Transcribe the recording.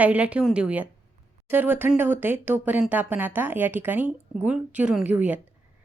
साईडला ठेवून देऊयात. सर्व थंड होते तोपर्यंत आपण आता या ठिकाणी गूळ चिरून घेऊयात.